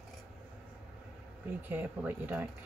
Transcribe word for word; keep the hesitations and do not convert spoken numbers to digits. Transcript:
Be careful that you don't